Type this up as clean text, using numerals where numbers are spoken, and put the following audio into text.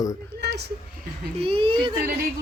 കിട്ടൂലടി.